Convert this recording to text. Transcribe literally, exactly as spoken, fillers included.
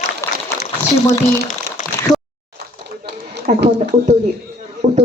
শ্রীমতী এখন উত্তরীয়।